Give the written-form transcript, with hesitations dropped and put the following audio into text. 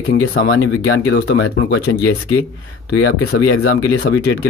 देखेंगे सामान्य विज्ञान के दोस्तों महत्वपूर्ण क्वेश्चन जीएस के। तो ये आपके सभी एग्जाम के लिए, सभी ट्रेड के।